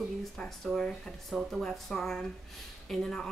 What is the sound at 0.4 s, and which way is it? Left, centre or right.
A woman's voice, centre.